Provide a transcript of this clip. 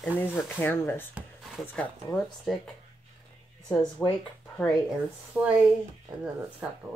And these are canvas. So it's got the lipstick. It says Wake, Pray, and Slay. And then it's got the